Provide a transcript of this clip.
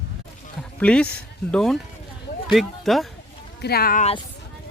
Please don't pick the grass.